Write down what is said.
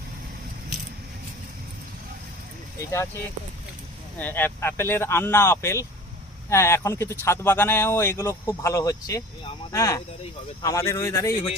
এটা আছে অ্যাপেলের আন্না আপেল। হ্যাঁ, এখন কিন্তু ছাদ বাগানেও এগুলো খুব ভালো হচ্ছে। হ্যাঁ, আমাদের ওয়েদারেই হচ্ছে।